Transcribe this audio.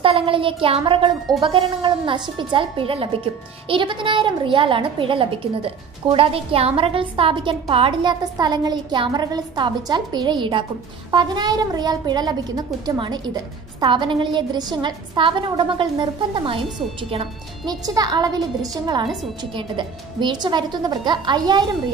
സ്ഥലങ്ങളിലെ ക്യാമറകളും ഉപകരണങ്ങളും നശിപ്പിച്ചാൽ പിഴ ലഭിക്കും. 20,000 റിയാലാണ് പിഴ ലഭിക്കുന്നത്. കൂടാതെ ക്യാമറകൾ സ്ഥാപിക്കാൻ പാടില്ലാത്ത സ്ഥലങ്ങളിൽ ക്യാമറകൾ സ്ഥാപിച്ചാൽ പിഴ ഈടാക്കും. 10,000 റിയാൽ പിഴ ലഭിക്കുന്ന കുറ്റമാണ് ഇത്. സ്ഥാപനങ്ങളിലെ ദൃശ്യങ്ങൾ സ്ഥാപന ഉടമകൾ നിർബന്ധമായും സൂക്ഷിക്കണം. നിശ്ചിത അളവിലെ ദൃശ്യങ്ങളാണ് സൂക്ഷിക്കേണ്ടത്. വീഴ്ച വരുത്തുന്നവർക്ക് 5,000.